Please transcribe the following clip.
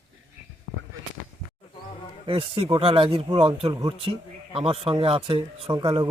এসছি, গোটা নাজিরপুর অঞ্চল ঘুরছি। আমার সঙ্গে আছে সংখ্যালঘু।